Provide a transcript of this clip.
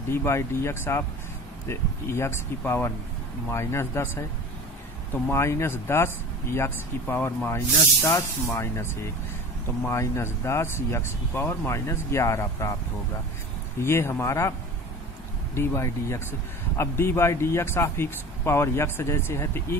D by d x of x की power -10 है, तो -10 यक्स की पावर -10 माइनस 1, तो -10 यक्स की पावर -11 प्राप्त होगा। ये हमारा d by D x. अब d by d x of x power x जैसे है तो।